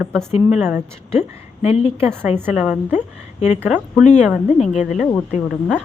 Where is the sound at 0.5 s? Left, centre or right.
Centre.